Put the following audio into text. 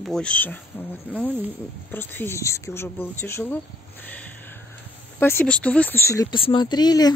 Больше. Вот. Но просто физически уже было тяжело. Спасибо, что выслушали и посмотрели.